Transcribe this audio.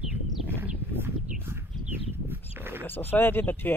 So the society that we